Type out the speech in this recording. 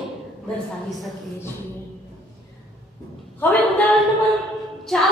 દર્શાવી શકીએ છીએ. હવે ઉદાહરણ નંબર 4.